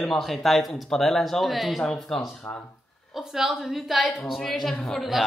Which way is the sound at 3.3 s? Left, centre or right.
Centre.